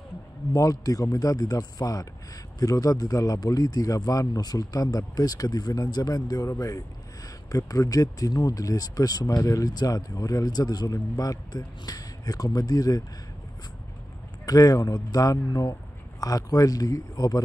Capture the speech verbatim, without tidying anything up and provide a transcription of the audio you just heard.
Molti comitati d'affari pilotati dalla politica vanno soltanto a pesca di finanziamenti europei per progetti inutili e spesso mai realizzati o realizzati solo in parte e, come dire, creano danno a quelli operatori.